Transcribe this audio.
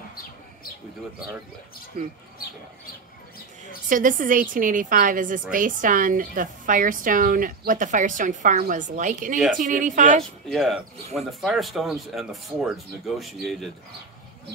We do it the hard way. So this is 1885. Is this based on the Firestone, what the Firestone farm was like in 1885? Yes, yeah. When the Firestones and the Fords negotiated